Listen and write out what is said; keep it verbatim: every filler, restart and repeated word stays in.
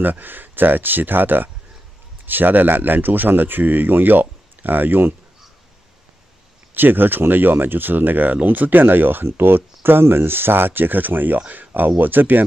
呢，在其他的其他的兰兰珠上呢去用药啊，用介壳虫的药嘛，就是那个农资店呢有很多专门杀介壳虫的药啊，我这边。